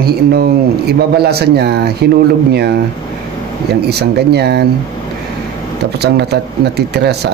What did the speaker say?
Nung ibabalasa niya, hinulog niya yung isang ganyan. Tapos ang natitira sa